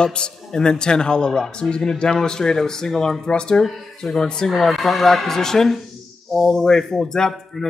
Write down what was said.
Ups, and then 10 hollow rocks. So he's going to demonstrate a single arm thruster. So we're going single arm front rack position, all the way full depth, and then